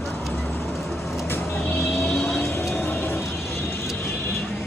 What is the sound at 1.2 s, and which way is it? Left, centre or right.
Vehicle, left.